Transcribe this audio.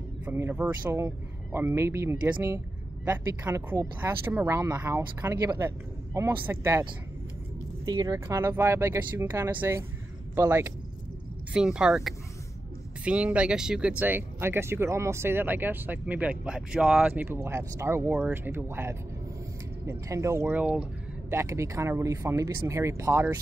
from Universal or maybe even Disney. That'd be kind of cool. Plaster them around the house, kind of give it that almost like that theater kind of vibe, I guess you can kind of say, but like theme park themed, I guess you could say. I guess you could almost say that, I guess. Like maybe like we'll have Jaws, maybe we'll have Star Wars, maybe we'll have Nintendo World. That could be kind of really fun. Maybe some Harry Potter.